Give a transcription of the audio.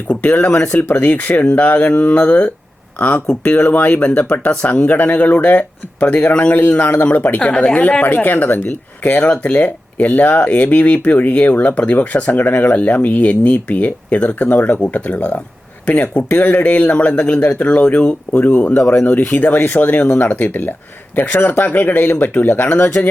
കുട്ടികളുടെ മനസ്സിൽ പ്രതീക്ഷ ഉണ്ടാകുന്നത് ആ കുട്ടികളുമായി ബന്ധപ്പെട്ട സംഘടനകളുടെ പ്രതികരണങ്ങളിൽ നിന്നാണ് നമ്മൾ പഠിക്കേണ്ടതെങ്കിൽ കേരളത്തിലെ എല്ലാ ABVP ഒഴികെയുള്ള പ്രതിപക്ഷ സംഘടനകളെല്ലാം ഈ NEPയെ എതിർക്കുന്നവരുടെ കൂട്ടത്തിലുള്ളതാണ്. പിന്നെ കുട്ടികളുടെ ഇടയിൽ നമ്മൾ എന്തെങ്കിലും തരത്തിലുള്ള ഒരു എന്താ പറയുന്ന ഒരു ഹിതപരിശോധനയൊന്നും നടത്തിയിട്ടില്ല. രക്ഷകർത്താക്കൾക്കിടയിലും പറ്റൂല. കാരണം എന്താ വെച്ച് കഴിഞ്ഞാൽ